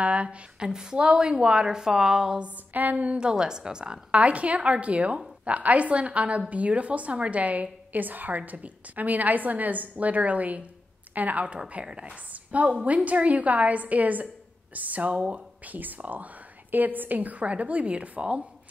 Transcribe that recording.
and flowing waterfalls, and the list goes on. I can't argue that Iceland on a beautiful summer day is hard to beat. I mean, Iceland is literally an outdoor paradise. But winter, you guys, is so peaceful. It's incredibly beautiful.